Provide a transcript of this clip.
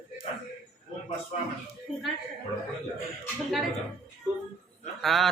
ओम बसवा. हा.